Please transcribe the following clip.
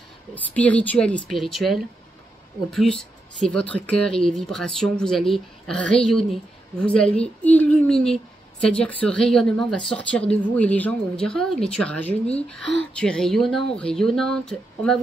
Spirituel et spirituel. Au plus, c'est votre cœur et les vibrations, vous allez rayonner, vous allez illuminer. C'est-à-dire que ce rayonnement va sortir de vous et les gens vont vous dire « Oh, mais tu as rajeuni, oh, tu es rayonnant, rayonnante. » On va